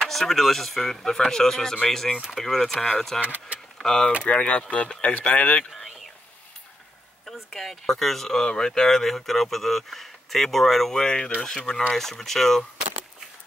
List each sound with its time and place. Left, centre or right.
0.0 s speech: centre
3.3 s speech: right
3.7 s speech: centre
4.2 s speech: left
7.2 s speech: centre